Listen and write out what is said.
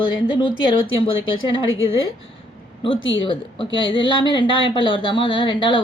169 கழிச்சா என்ன கிடைக்குது? 120. ஓகே, இது எல்லாமே ரெண்டாம் வாய்ப்பாடில் வருதாமா, அதெல்லாம் ரெண்டால்.